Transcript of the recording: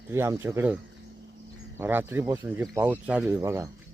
तरी आमच्याकडं रात्रीपासून जे पाऊस चालू आहे बघा.